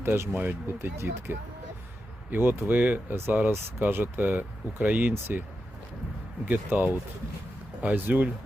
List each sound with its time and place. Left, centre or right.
0.0 s speech: right
6.5 s speech: right